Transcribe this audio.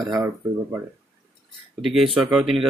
বাধা আৰোপ কৰিব পাৰে। গতিকে এই চৰকাৰৰ তিনিটা।